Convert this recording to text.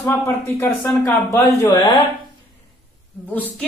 प्रतिकर्षण का बल जो है उसके।